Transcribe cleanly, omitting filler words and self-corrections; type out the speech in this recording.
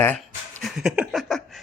นะ